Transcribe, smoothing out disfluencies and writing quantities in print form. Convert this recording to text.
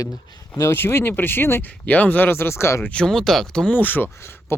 Неочевидні причини я вам зараз розкажу. Чому так? Тому що,